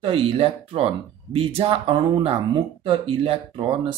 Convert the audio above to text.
Electron બીજા અણુના મુક્ત electron.